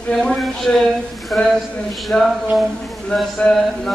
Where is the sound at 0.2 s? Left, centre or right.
Centre.